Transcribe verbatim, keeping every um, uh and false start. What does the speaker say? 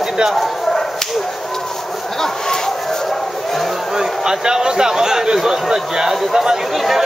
আচ্ছা, আমরা।